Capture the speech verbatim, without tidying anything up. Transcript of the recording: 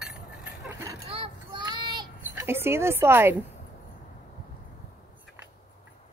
I see the slide.